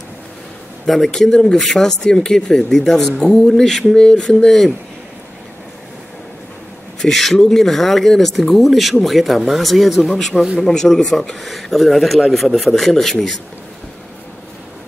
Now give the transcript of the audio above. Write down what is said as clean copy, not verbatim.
דיינע קינדער האבן געפאסט יום כיפור, דו דארפסט גארנישט מער פון דעם. פון שלאגן און הרג'נען וועסטו גארנישט האבן. איך געהערט א מעשה יעצט, ממש ממש אראפגעפאלן. דארף איך דיר אוועקלייגן פאר די חינוך שמועסן.